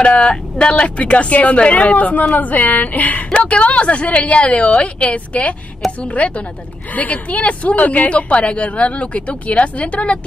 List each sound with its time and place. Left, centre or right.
0.0 s a woman's voice: left
3.3 s speech: left